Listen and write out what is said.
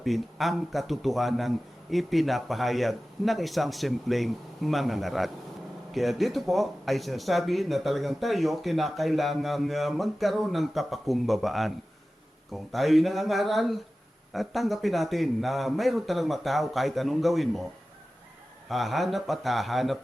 Ang katotohanan ipinapahayag ng isang simpleng mangangaral. Kaya dito po ay sinasabi na talagang tayo kinakailangan magkaroon ng kapakumbabaan. Kung tayo'y nangangaral, at tanggapin natin na mayroon talagang mga tao kahit anong gawin mo, hahanap at hahanap.